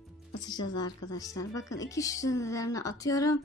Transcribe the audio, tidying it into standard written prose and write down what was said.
Atacağız arkadaşlar. Bakın iki şişin üzerine atıyorum.